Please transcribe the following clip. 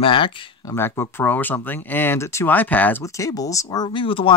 Mac, a MacBook Pro or something, and two iPads with cables, or maybe with the